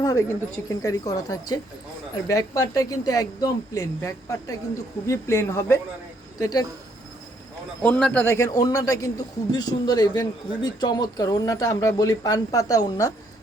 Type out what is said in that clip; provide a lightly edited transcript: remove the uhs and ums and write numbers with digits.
ভাবে কিন্তু chicken curry করা থাকছে। আর ব্যাক পার্টটা কিন্তু একদম প্লেন, ব্যাক পার্টটা কিন্তু খুবই প্লেন হবে। তো এটা ওড়নাটা দেখেন, ওড়নাটা কিন্তু খুবই সুন্দর, ইভেন খুবই চমৎকার। ওড়নাটা আমরা বলি পান পাতা ওড়না।